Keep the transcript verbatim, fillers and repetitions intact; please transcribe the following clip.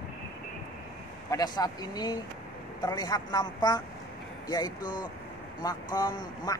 Pada saat ini terlihat nampak yaitu makam.